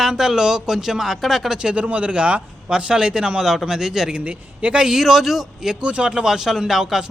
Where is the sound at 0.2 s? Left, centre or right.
Centre.